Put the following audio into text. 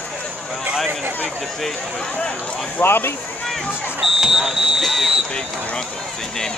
Well, I'm in a big debate with your uncle. Robbie? I'm in a big debate with your uncle because he named